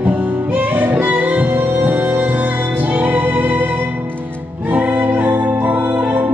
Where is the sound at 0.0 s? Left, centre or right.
Right.